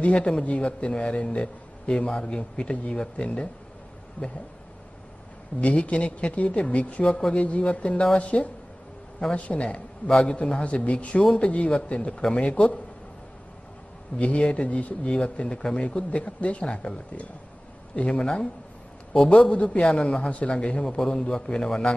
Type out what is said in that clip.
විදිහටම ජීවත් වෙනව ඇරෙන්න ඒ මාර්ගයෙන් පිට ජීවත් වෙන්න බැහැ. ගිහි කෙනෙක් හැටියට භික්ෂුවක් වගේ ජීවත් වෙන්න අවශ්‍ය නෑ. භාග්‍යවතුන් වහන්සේ භික්ෂූන්ට ජීවත් වෙන්න ක්‍රමයකුත් ගිහි අයට ජීවත් වෙන්න ක්‍රමයකුත් දෙකක් දේශනා කරලා තියෙනවා. එහෙමනම් ඔබ බුදු පියාණන් වහන්සේ ළඟ එහෙම පොරොන්දුවක් වෙනවා නම්.